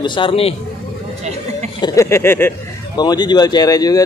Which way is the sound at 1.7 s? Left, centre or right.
Centre.